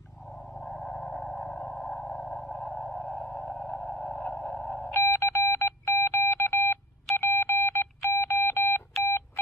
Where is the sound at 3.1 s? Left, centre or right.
Left.